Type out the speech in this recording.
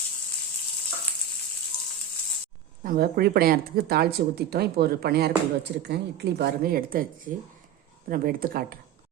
நம்ம குழி பணியாரத்துக்கு தாளித்து ஊற்றிட்டோம். இப்போ ஒரு பணியாரக்கல் வச்சுருக்கேன். இட்லி பாருங்கள் எடுத்து வச்சு இப்போ நம்ம எடுத்து காட்டுறேன்.